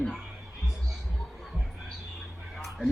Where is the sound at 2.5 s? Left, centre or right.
Centre.